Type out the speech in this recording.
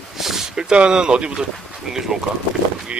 일단은 어디부터 보는 게 좋을까? 여기.